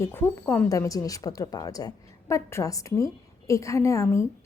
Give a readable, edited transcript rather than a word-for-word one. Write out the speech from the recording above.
খুব কম দামে জিনিসপত্র পাওয়া যায়। But trust me, এখানে আমি